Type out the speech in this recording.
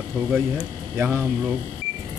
हो गई है। यहाँ हम लोग।